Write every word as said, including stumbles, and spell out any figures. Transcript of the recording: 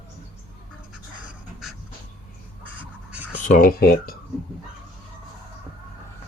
สองหก